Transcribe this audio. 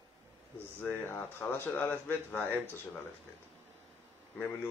זה ההתחלה של א' ב' והאמצע של א' ב'. מ'.